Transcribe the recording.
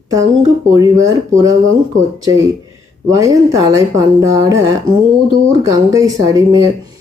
தங்கு பொழிவர் புறவங் கொச்சை வயந்தலை பண்டாட மூதூர் கங்கை சடிமேல்.